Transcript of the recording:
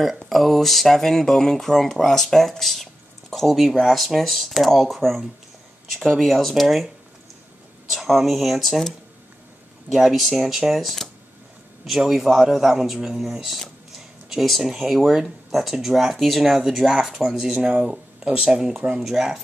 07 Bowman Chrome Prospects, Colby Rasmus, they're all chrome. Jacoby Ellsbury, Tommy Hanson, Gabby Sanchez, Joey Votto, that one's really nice. Jason Hayward, that's a draft. These are now the draft ones. These are now 07 Chrome draft.